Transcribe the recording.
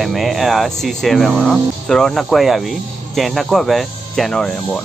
မယ်အဲ့ဒါ C7 ပေါ့နော်။ဆိုတော့နှစ်ကွက်ရပြီ။ကျန်နှစ်ကွက်ပဲကျန်တော့တယ်ပေါ့။